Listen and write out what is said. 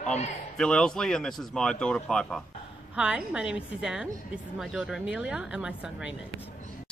I'm Phil Elsley and this is my daughter Piper. Hi, my name is Suzanne. This is my daughter Amelia and my son Raymond.